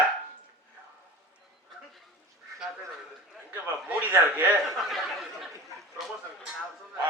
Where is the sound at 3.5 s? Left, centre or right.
Right.